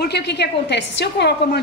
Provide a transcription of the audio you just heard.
Porque o que que acontece? Se eu coloco a